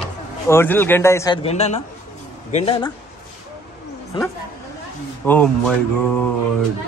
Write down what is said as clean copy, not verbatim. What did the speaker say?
Original गेंडा है शायद, गेंडा ना, गेंडा है ना, है ना? ओह my God.